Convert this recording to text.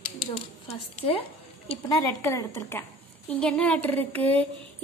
இதோ ஃபஸ்ட்டு இப்போ நான் ரெட் கலர் எடுத்திருக்கேன். இங்கே என்ன லெட்டர் இருக்குது?